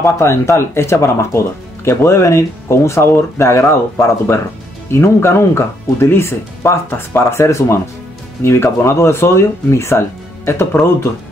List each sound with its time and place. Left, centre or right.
0.0 s speech: left